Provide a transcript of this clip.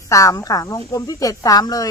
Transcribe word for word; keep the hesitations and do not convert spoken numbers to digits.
สามค่ะ วงกลมที่เจ็ดสามเลย